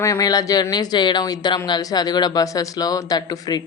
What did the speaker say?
మేము ఇలా జర్నీస్ చేయడం ఇద్దరం కలిసి, అది కూడా బస్సెస్లో, that free.